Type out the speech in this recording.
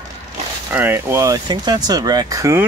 All right, well, I think that's a raccoon.